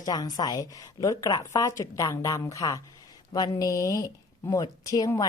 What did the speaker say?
จ่างใส ลดกระฝ้าจุดด่างดำค่ะ วันนี้หมดเที่ยงวัน